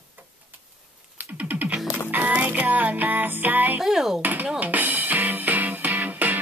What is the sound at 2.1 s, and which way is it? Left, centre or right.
Music, right.